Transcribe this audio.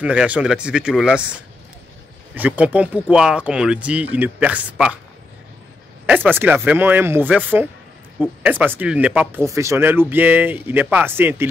Une réaction de l'artiste Vetcho Lolas. Je comprends pourquoi, comme on le dit, il ne perce pas. Est-ce parce qu'il a vraiment un mauvais fond? Ou est-ce parce qu'il n'est pas professionnel ou bien il n'est pas assez intelligent?